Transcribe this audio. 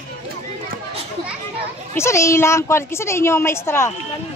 Kisa na ilang kwan, kisa na inyo ang maestra.